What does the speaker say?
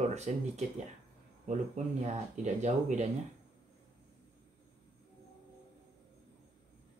Sedikit ya, walaupun ya tidak jauh bedanya.